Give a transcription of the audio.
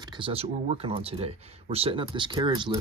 Because that's what we're working on today. We're setting up this carriage lift.